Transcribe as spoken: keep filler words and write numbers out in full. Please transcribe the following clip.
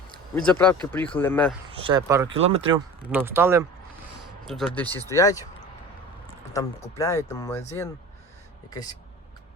Від заправки приїхали ми ще пару кілометрів, знов стали. Тут завжди всі стоять. Там купляють, там магазин, якесь.